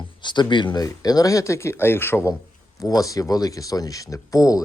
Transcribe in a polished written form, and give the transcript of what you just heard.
Стабільної енергетики, а якщо у вас є велике сонячне поле,